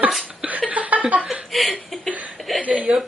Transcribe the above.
じゃあ、